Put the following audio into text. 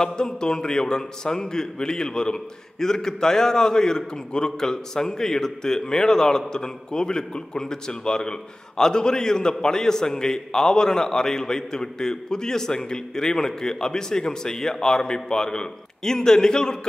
சப்தம் தோன்றியவுடன் சங்கு வெளியில் வரும். இதற்கு தயாராக இருக்கும் குருக்கள் சங்கை எடுத்து மேளதாளத்துடன் கோவிலுக்குள் கொண்டு செல்வார்கள். அதுவரை இருந்த பழைய சங்கை ஆபரண அறையில் வைத்துவிட்டு புதிய சங்கில் இறைவனுக்கு அபிஷேகம் செய்ய ஆரம்பிப்பார்கள். இந்த நிகழ்விற்கு